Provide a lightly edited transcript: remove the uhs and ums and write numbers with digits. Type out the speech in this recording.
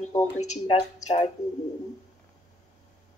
Olduğu için biraz ısrarcı oluyorum.